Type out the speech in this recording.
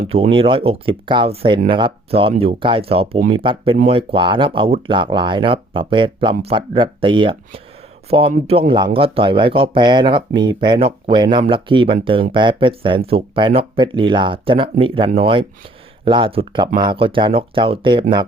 สูงนี้169 เซนนะครับซ้อมอยู่ค่ายสอภูมิพัฒน์เป็นมวยขวานะครับอาวุธหลากหลายนะครับประเภทปล้ำฟัดรัดตี ฟอร์มช่วงหลังก็ต่อยไว้ก็แพ้นะครับมีแพ้น็อกเวนัมลักกี้บันเทิงแพ้เพชรแสนสุขแพ้น็อกเพชรลีลาชนะนิรันน้อย ล่าสุดกลับมาก็จะน็อกเจ้าเทพนา